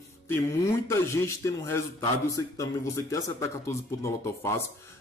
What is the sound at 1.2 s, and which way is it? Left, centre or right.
Speech, centre.